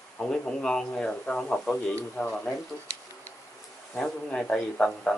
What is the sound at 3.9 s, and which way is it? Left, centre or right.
Speech, centre.